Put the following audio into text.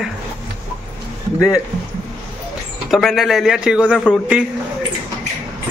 दे। तो मैंने ले लिया चीकू से फ्रूटी।